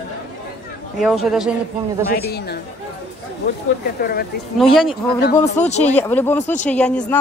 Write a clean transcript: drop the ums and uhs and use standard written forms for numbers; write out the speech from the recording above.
Я уже даже не помню. Даже... Марина. Вот кот, которого ты снимала. Ну, я не, в любом случае я не знала.